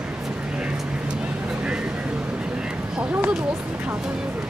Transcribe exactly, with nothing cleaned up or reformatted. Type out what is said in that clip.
好像是螺丝卡在那里。